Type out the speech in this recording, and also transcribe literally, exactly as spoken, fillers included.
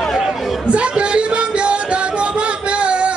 Zakari Mangenda Gobame.